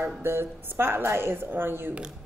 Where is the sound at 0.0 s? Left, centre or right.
Right.